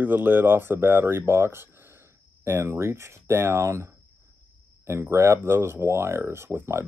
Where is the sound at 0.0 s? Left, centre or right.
Right.